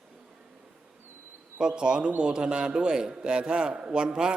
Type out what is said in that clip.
ก็ขออนุโมทนาด้วย แต่ถ้าวันพระ